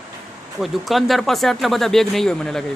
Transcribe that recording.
કોઈ દુકાનદાર પાસે આટલા બધા બેગ નહીં હોય મને લાગે.